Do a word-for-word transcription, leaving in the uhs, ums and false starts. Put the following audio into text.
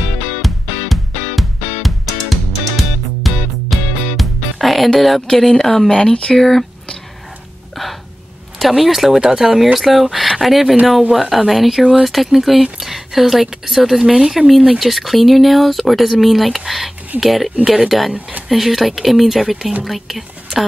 I ended up getting a manicure. Tell me you're slow without telling me you're slow. I didn't even know what a manicure was technically. So I was like, so does manicure mean like just clean your nails, or does it mean like get get it done? And she was like, it means everything, like um,